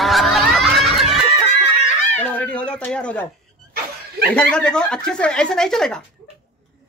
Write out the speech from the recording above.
चलो रेडी हो जाओ, तैयार हो जाओ। इधर इधर देखो अच्छे से, ऐसे नहीं चलेगा।